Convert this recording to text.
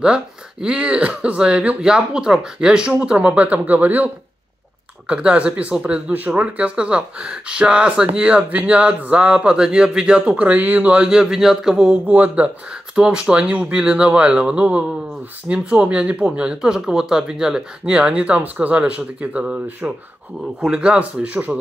Да, и заявил, я еще утром об этом говорил, когда я записывал предыдущий ролик, я сказал, сейчас они обвинят Запад, они обвинят Украину, они обвинят кого угодно в том, что они убили Навального. Ну, с Немцовым я не помню, они тоже кого-то обвиняли. Не, они там сказали, что какие-то еще хулиганство, еще что-то.